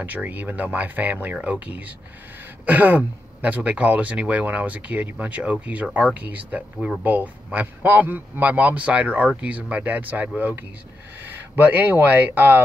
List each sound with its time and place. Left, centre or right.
0.0 s speech: right